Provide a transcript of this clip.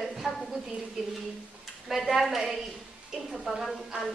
Maxaa kugu dhiirigeliyey maadaama ay inta badan aan?